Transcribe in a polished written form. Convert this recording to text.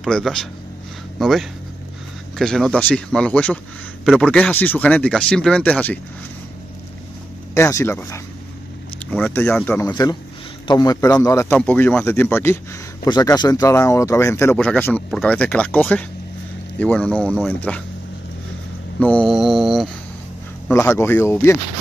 Por detrás, ¿no ves? Que se nota así, más los huesos. Pero porque es así su genética, simplemente es así. Es así la raza. Bueno, este ya entraron en celo. Estamos esperando, ahora está un poquillo más de tiempo aquí. Por si acaso entrarán otra vez en celo, por si acaso, porque a veces que las coge. Y bueno, no entra. No las ha cogido bien.